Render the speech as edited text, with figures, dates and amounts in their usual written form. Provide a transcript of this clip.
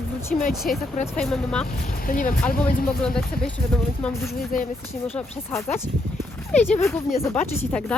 Wrócimy, dzisiaj jest akurat Fame MMA, to nie wiem, albo będziemy oglądać sobie jeszcze, wiadomo, więc mam dużo jedzenia, więc też nie można przesadzać. Ale idziemy głównie zobaczyć i tak dalej.